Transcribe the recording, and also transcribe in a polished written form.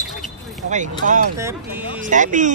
Okay, foul. Steppy.